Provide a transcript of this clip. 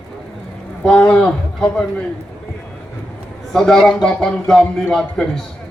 પણ ખબર નહીં, સદારામ બાપાનું ધામની વાત કરીશ.